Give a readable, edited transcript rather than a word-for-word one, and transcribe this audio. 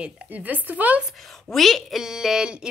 ال festivals وال.